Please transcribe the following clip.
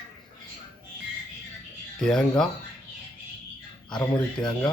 தேங்காய், அரைமுறி தேங்காய்.